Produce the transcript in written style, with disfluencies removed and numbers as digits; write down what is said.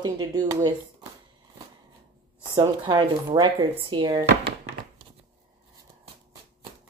To do with some kind of records here.